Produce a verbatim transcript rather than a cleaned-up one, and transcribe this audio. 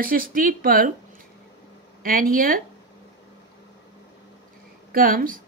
Prashasti Parv, and here comes.